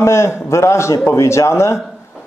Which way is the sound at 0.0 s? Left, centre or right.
Left.